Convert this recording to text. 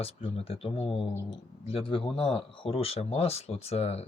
Сплюнути. Тому для двигуна хороше масло — це.